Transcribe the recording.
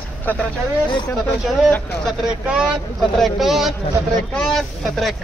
17 40, 17 40, 17 51, 17 51, 17 51.